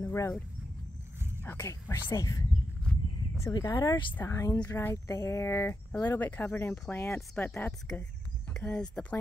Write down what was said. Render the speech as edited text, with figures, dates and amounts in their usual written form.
The road. Okay, we're safe. So we got our signs right there, a little bit covered in plants, but that's good because the plants.